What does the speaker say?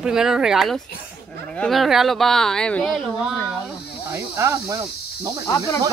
Primero los regalos. Primero los regalos va Evelyn. Ahí, ah, bueno. No, no,